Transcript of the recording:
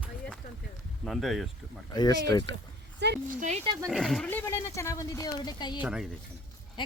ನಂದೇ ಎಷ್ಟು. Highest rate. Sir, straight ಆಗಿ ಬಂದಿದೆ. ಹುರುಳಿ ಬೆಳೆನ ಚೆನ್ನಾಗಿ ಬಂದಿದೆ, ಹುರುಳಿಕಾಯಿ. ಚೆನ್ನಾಗಿದೆ, ಚೆನ್ನಾಗಿದೆ.